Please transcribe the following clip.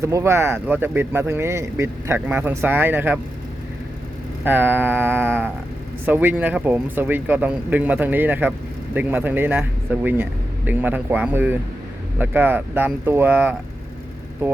สมมุติว่าเราจะบิดมาทางนี้บิด track มาทางซ้ายนะครับ สวิงนะครับผมสวิงก็ต้องดึงมาทางนี้นะครับ ดึงมาทางนี้นะสวิงอ่ะดึงมาทางขวามือ แล้วก็ดันตัว